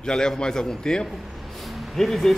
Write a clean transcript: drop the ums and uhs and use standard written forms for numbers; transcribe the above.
Já leva mais algum tempo. Revisei.